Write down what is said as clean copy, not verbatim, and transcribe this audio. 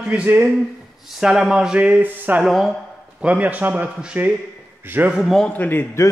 Cuisine, salle à manger, salon, première chambre à coucher. Je vous montre les deux.